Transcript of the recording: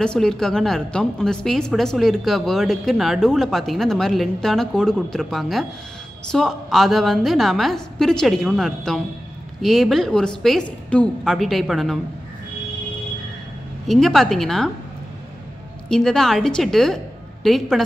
சொல்லியிருக்காங்கன்னு அர்த்தம். அந்த ஸ்பேஸ் விட சொல்லியிருக்க வேர்டுக்கு நடுவில் பார்த்தீங்கன்னா இந்த மாதிரி லென்த்தான கோடு கொடுத்துருப்பாங்க. ஸோ அதை வந்து நாம் பிரித்து அடிக்கணும்னு அர்த்தம். ஏபிள் ஒரு ஸ்பேஸ் 2 அப்படி டைப் பண்ணணும். இங்கே பார்த்தீங்கன்னா இந்த இதை அடிச்சுட்டு டெலிட் பண்ண.